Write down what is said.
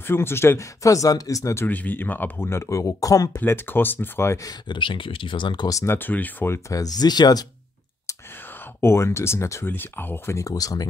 Verfügung zu stellen. Versand ist natürlich wie immer ab 100 Euro komplett kostenfrei. Da schenke ich euch die Versandkosten natürlich voll versichert. Und es sind natürlich auch, wenn ihr größere Mengen